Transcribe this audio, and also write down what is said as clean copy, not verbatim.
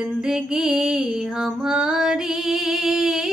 जिंदगी हमारी।